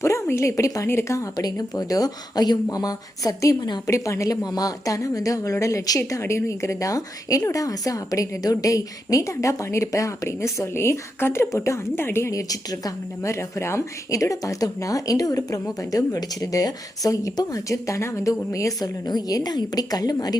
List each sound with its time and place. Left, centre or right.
0.0 s a woman's voice: left
1.5 s a woman's voice: left
12.3 s speech: left
13.6 s speech: left
19.0 s a woman's voice: left